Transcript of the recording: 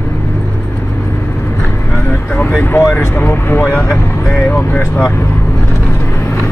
Ja nyt otin koirista lukua ja ei oikeastaan.